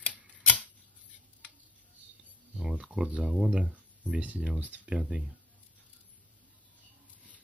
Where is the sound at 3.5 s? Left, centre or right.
Right.